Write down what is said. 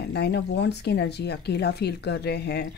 Nine of wands की energy, अकेला feel कर रहे हैं।